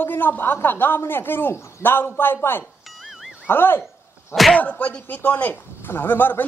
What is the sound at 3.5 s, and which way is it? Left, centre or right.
Speech, left.